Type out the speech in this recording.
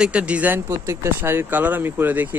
প্রত্যেকটা ডিজাইন, প্রত্যেকটা শাড়ির কালার আমি করে দেখি।